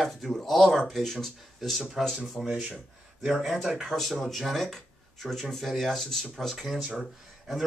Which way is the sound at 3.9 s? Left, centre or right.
Centre.